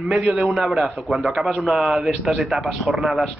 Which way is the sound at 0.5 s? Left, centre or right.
Centre.